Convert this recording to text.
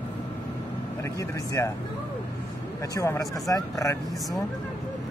Дорогие друзья, хочу вам рассказать про визу.